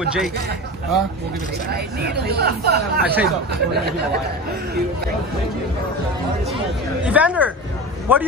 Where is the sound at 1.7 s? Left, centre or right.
Right.